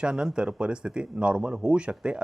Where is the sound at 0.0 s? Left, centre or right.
Centre.